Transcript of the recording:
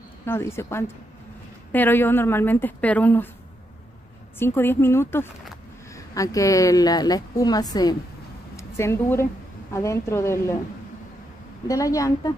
No dice cuánto. Pero yo normalmente espero unos 5 o 10 minutos a que la espuma se endure adentro de la llanta.